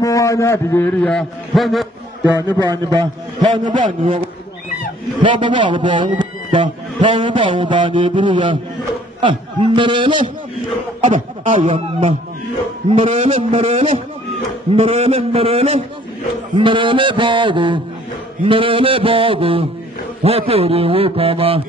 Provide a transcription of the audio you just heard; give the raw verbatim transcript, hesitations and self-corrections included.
Ụmụ nwaanyị adịghị eri ya. Onye ọnyịba ọnyịba ọnyịba ọnyịba ọgbụgba ọgbụgba ọnwụba ọnwụba ọnwụba anyị eburu ya. Mmerele aba ayọ mma mmerele mmerele mmerele mmerele mmerele bụ ọgụ mmerele bụ ọgụ nwoke orie nwoke ọma.